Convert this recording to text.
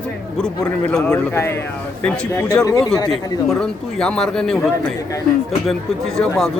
गुरुपौर्णिमेला उघडलं जातं. त्यांची पूजा रोज होते, परंतु या मार्गाने होत नाही. तर गणपतीच्या बाजू.